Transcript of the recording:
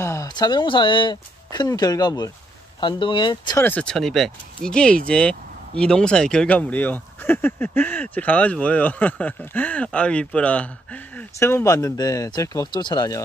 참외농사의 큰 결과물, 한 동에 1000에서 1200. 이게 이제 이 농사의 결과물이에요. 저 강아지 뭐예요? 아유 이뻐라. 세 번 봤는데 저렇게 막 쫓아다녀.